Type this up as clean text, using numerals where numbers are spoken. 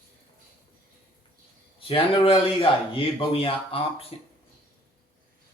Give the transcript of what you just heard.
Generally ကယေဘုယျအားဖြင့်။